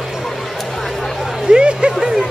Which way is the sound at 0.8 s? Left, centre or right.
Centre.